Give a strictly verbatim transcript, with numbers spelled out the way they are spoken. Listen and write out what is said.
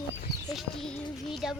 S T U V W.